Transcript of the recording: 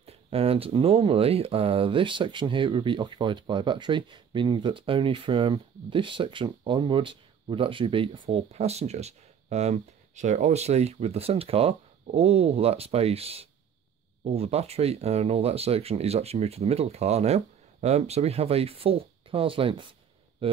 And normally this section here would be occupied by a battery, meaning that only from this section onwards would actually be for passengers. So obviously with the centre car, all that space, all the battery and all that section is actually moved to the middle car now. So we have a full car's length.